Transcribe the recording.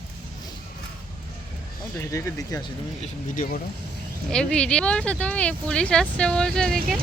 আমি তো হেঁটে হেঁটে দেখে আসি, তুমি এসব ভিডিও করো। এই ভিডিও বলছো তুমি, পুলিশ আসছে বলছো এদিকে।